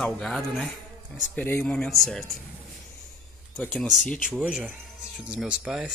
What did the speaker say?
Salgado, né? Então esperei o momento certo. Tô aqui no sítio hoje, ó, sítio dos meus pais.